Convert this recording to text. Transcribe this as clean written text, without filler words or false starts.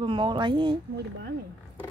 ប្រមូលអី មួយទៅបាន។